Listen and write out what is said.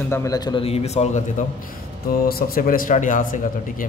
था मिला, चलो ये भी सॉल्व कर देता हूँ। तो सबसे पहले स्टार्ट यहाँ से करता हूँ, ठीक है।